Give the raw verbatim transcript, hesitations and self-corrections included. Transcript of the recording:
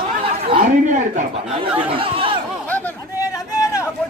அருமையா இருக்காருப்பா. நல்ல டிஃபென்ஸ்.